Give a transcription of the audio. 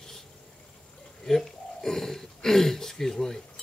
Yep. Excuse me.